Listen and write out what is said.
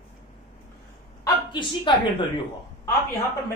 अब किसी का भी इंटरव्यू हो, आप यहां पर।